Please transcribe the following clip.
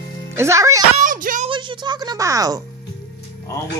It's already on, Joe. What you talking about? On.